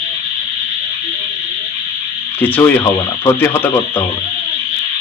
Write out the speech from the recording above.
কিছুই হবে না, প্রতিহত করতে হবে।